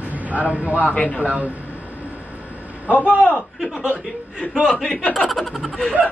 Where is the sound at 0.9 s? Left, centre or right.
Left.